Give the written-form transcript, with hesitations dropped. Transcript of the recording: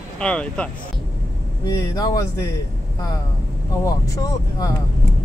All right, thanks. That was the a walkthrough.